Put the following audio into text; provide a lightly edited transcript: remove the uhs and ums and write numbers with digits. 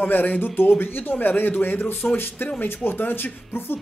Homem-Aranha do Tobey e do Homem-Aranha do Andrew são extremamente importantes pro futuro.